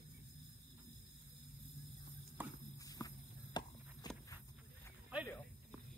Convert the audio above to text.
入るよ。